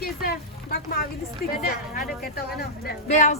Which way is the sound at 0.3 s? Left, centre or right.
Left.